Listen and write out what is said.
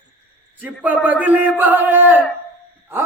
చిప్ప పగిలి పాయే.